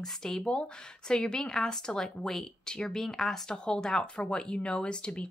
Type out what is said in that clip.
Stable. So you're being asked to like wait. You're being asked to hold out for what you know is to be